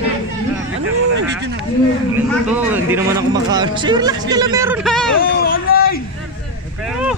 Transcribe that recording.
Ito, hindi naman ako maka... Relax ka lang, meron na! Oh, online!